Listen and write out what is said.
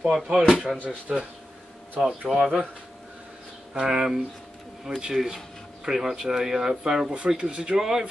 Bipolar transistor type driver, which is pretty much a variable frequency drive.